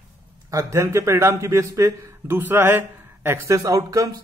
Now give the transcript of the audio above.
अध्ययन के परिणाम की बेस पे, दूसरा है एक्सेस आउटकम्स।